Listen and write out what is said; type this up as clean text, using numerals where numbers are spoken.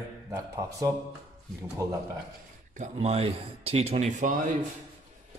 That pops up, you can pull that back. Got my T25.